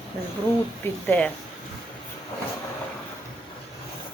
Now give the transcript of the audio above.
Бруд піде.